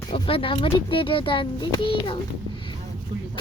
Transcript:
오빠 아무리 때려도 안 되지롱.